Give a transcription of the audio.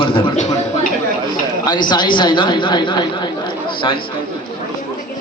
आणि साईस आहे ना, साईस.